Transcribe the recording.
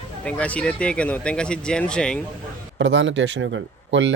തെങ്കാശിയിലെത്തിയേക്കുന്നു. Tenkasi junction. പ്രധാന സ്റ്റേഷനുകൾ കൊല്ലം.